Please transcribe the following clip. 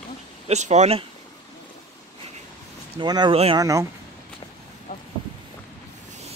It's fun. No, we're not really are, no.